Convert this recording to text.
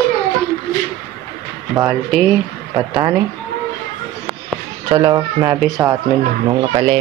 बाल्टी पता नहीं, चलो मैं भी साथ में ढूंढूंगा पहले।